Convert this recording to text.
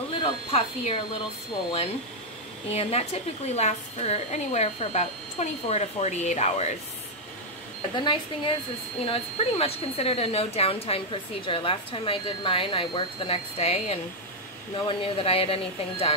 A little puffy or a little swollen, and that typically lasts for anywhere for about 24 to 48 hours. The nice thing is, you know, it's pretty much considered a no downtime procedure. Last time I did mine, I worked the next day and no one knew that I had anything done.